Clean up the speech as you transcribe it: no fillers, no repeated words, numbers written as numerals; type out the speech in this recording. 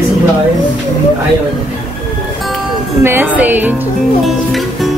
Ayaw niya. Message.